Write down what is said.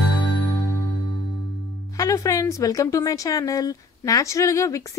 Hello friends, welcome to my channel. న్యాచురల్గా Vicks.